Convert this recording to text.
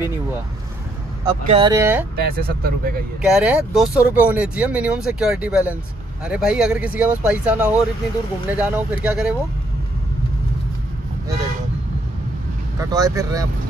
भी नहीं हुआ। अब कह रहे हैं पैसे 70 रुपए का ही है, कह रहे हैं 200 रुपये होने चाहिए minimum security balance. अरे भाई अगर किसी के पास पैसा ना हो और इतनी दूर घूमने जाना हो फिर क्या करे वो? ये देखो कटवाए फिर रहे हैं।